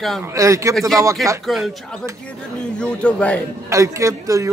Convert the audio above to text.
Et gitt ävver kein Kölsch, ävver et gitt ene gode Wein. Et gitt ene